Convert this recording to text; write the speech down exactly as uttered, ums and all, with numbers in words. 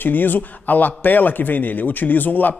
Utilizo a lapela que vem nele, eu utilizo um lapela.